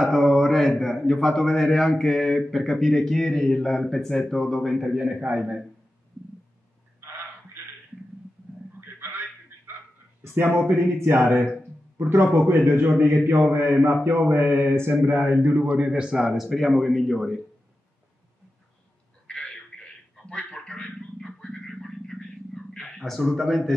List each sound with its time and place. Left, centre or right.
0.0 s a man's voice: centre
4.9 s a man's voice: right
10.2 s a man's voice: right; by 17.4 s centre
19.2 s a sound: centre